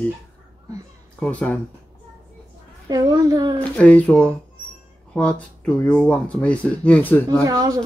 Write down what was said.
扣3。 I want A 说 What do you want？什么意思？念一次。你想要什么？